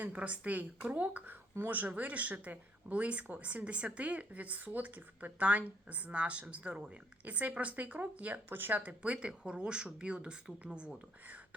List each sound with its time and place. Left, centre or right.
0.0 s speech: right
8.4 s speech: right
8.8 s speech: right